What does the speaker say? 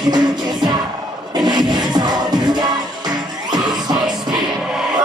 You can't stop. And the music's all you got. This must be.